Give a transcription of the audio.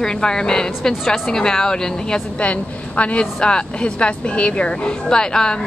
Environment. It's been stressing him out, and he hasn't been on his best behavior. But